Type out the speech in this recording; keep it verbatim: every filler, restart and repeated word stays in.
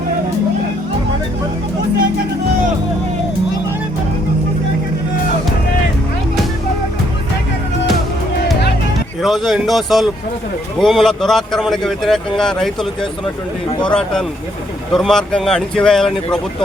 ఈరోజు ఇండోసోల్ భూముల దురాక్రమణకు వ్యతిరేకంగా రైతులు చేస్తున్నటువంటి పోరాటాన్ని దుర్మార్గంగా అణిచివేయాలని ప్రభుత్వం.